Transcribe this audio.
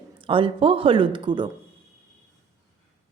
অল্প হলুদ গুঁড়ো।